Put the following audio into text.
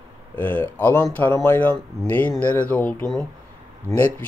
Alan taramayla neyin nerede olduğunu net bir